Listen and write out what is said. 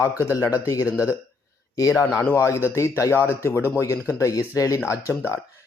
தாக்குதல் நடத்தியிருந்தது. ஈரான் அணு ஆயுதத்தை தயாரித்து விடுமோ என்கின்ற இஸ்ரேலின் அச்சம்தான்.